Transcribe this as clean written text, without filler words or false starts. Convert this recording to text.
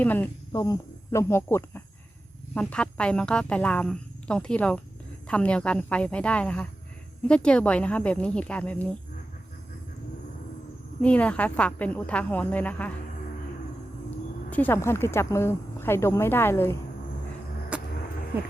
มันลมหัวกุดนะ มันพัดไปมันก็ไปลามตรงที่เราทำแนวกันไฟไว้ได้นะคะ มันก็เจอบ่อยนะคะ แบบนี้เหตุการณ์แบบนี้ นี่นะคะ ฝากเป็นอุทาหรณ์เลยนะคะ ที่สำคัญคือจับมือใครดมไม่ได้เลย เหตุ